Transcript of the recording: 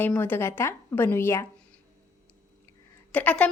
मोदक आता बनवूया. तर आता.